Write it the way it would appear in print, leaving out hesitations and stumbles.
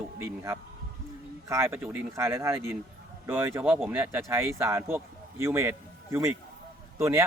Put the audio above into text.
ดินครับ คายประจุดินคายและธาตุในดิน โดยเฉพาะผมเนี่ยจะใช้สารพวกฮิวเมตฮิวมิก ตัวเนี้ย